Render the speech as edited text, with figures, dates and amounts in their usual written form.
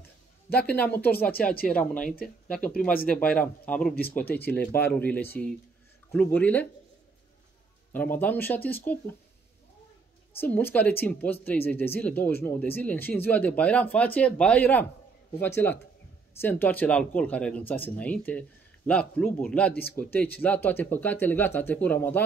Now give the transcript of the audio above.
Dacă ne-am întors la ceea ce eram înainte, dacă în prima zi de Bairam am rupt discotecile, barurile și cluburile, Ramadan nu și-a atins scopul. Sunt mulți care țin post 30 de zile, 29 de zile și în ziua de Bairam face Bairam, o face lată. Se întoarce la alcool care renunțase înainte, la cluburi, la discoteci, la toate păcatele, gata, a trecut Ramadan.